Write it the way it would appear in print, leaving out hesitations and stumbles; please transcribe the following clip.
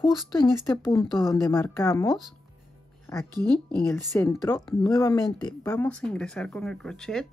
Justo en este punto donde marcamos, aquí en el centro, nuevamente vamos a ingresar con el crochet.